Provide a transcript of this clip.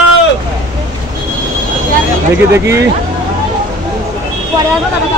দেখি দেখি।